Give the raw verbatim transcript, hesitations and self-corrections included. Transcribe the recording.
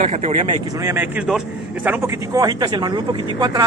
La categoría M X uno y M X dos están un poquitico bajitas y el manubrio un poquitico atrás.